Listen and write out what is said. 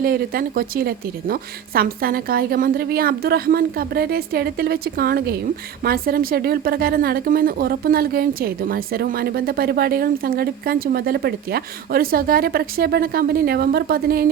വിലയിരുത്താൻ കൊച്ചിയിലെത്തിയിരുന്നു. സംസ്ഥാന കായിക മന്ത്രി വി അബ്ദുറഹ്മാൻ കബ്രേരെ സ്റ്റേഡിയത്തിൽ വെച്ച് കാണുകയും മത്സരം ഷെഡ്യൂൾ പ്രകാരം നടക്കുമെന്ന് ഉറപ്പു നൽകുകയും ചെയ്തു. മത്സരവും അനുബന്ധ പരിപാടികളും സംഘടിപ്പിക്കാൻ ചുമതലപ്പെടുത്തിയ ഒരു സ്വകാര്യ പ്രക്ഷേപണ കമ്പനി നവംബർ 17-ന്.